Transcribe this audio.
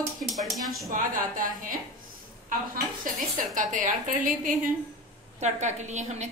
ही बढ़िया स्वाद आता है। अब हम चलें तड़का तैयार कर लेते हैं। तड़का के लिए हमने